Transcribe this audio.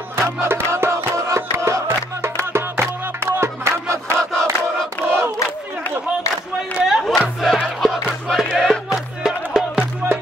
محمد خطب ربه، محمد خطب ربه، محمد خطب ربه. وسع الحوض شوية، وسع الحوض شوية، وسع الحوض شوية.